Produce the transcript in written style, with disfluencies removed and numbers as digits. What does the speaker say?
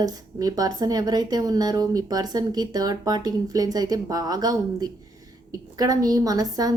మీ person ఎవరైతే ఉన్నారో మీ పర్సన్కి third party influence అయితే బాగా ఉంది. ఇక్కడ మీ మనశ్శాంతి.